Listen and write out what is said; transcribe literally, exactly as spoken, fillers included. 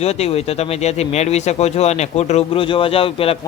જોતી હોય તો તમે ત્યાંથી મેળવી શકો છો. અને ખૂટ રૂબરૂ જોવા જાવ પહેલાં.